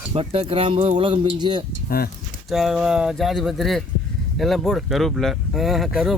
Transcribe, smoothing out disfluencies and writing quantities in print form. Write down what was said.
பட்டை, கிராம்பு, உலகம் பிஞ்சு, ஜாதி பத்திரி எல்லாம் போடு. கருவேப்பிலை. கருவேப்பிலை.